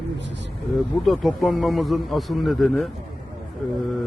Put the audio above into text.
Burada toplanmamızın asıl nedeni